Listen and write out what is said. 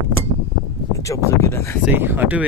Jobs are good, and see, I do it.